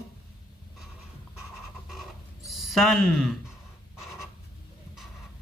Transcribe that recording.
Sun.